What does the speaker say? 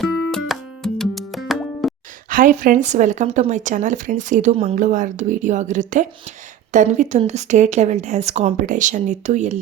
Hi friends, welcome to my channel. Friends, ಇದು ಮಂಗಳವಾರದ video ಆಗಿರುತ್ತೆ. ಧನ್ವಿತ್ ಒಂದು state level dance competition ಇತ್ತು. ಎಲ್ಲಿ?